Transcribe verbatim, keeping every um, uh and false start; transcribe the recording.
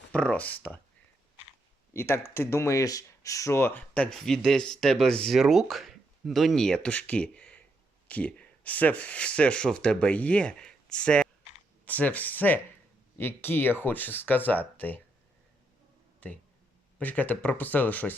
Просто. І так ти думаєш, що так віддасть тебе з рук? Ну нетушки. Кі. Все, все, що в тебе є, це. Це все, які я хочу сказати. Ти. Почекайте, пропустили щось.